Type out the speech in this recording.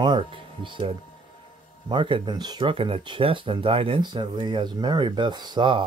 Mark, he said. Mark had been struck in the chest and died instantly, as Marybeth saw.